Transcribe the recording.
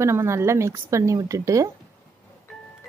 நம்ம நல்லா மிக்ஸ் பண்ணி விட்டுட்டு.